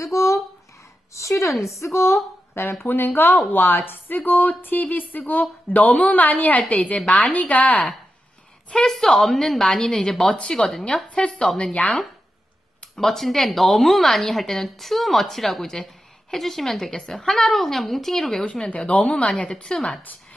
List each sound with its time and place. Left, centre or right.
0.0 s a sound: left
1.6 s a woman's voice: left
8.7 s a woman's voice: centre
12.9 s a woman's voice: centre
18.4 s speech: centre
19.4 s speech: centre